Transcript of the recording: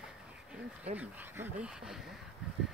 Heli, son Race, ne?